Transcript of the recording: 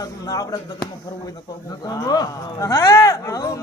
ના આપણે જગતમાં ફરવું હોય નકો. હા.